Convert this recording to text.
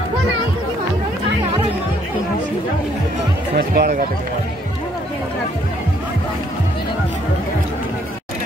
12 गते।